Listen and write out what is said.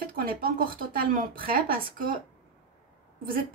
Qu'on n'est pas encore totalement prêt parce que vous êtes